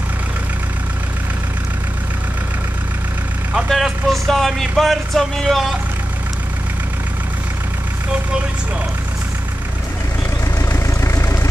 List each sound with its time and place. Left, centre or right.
3.6 s speech: centre
10.6 s vehicle: left